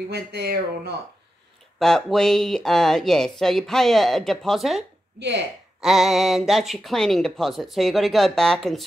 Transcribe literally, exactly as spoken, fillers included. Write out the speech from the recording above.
We went there or not. But we, uh, yeah, so you pay a, a deposit. Yeah. And that's your cleaning deposit. So you've got to go back and